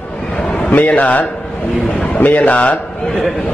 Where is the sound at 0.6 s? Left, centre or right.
Left.